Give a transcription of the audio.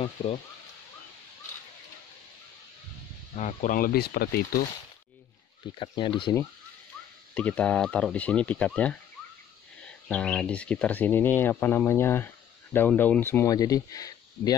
Mas Bro. Nah, kurang lebih seperti itu pikatnya di sini. Nanti kita taruh di sini pikatnya. Nah, di sekitar sini nih apa namanya, daun-daun semua. Jadi dia